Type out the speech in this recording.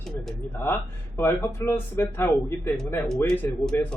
하시면 됩니다. 그럼 알파 플러스 베타가 5기 때문에 5의 제곱에서.